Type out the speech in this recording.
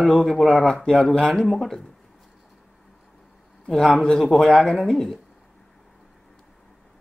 ලෝකේ පුරා රස්තියාදු ගහන්නේ මොකටද? සාමිස සුඛ හොයාගෙන නේද?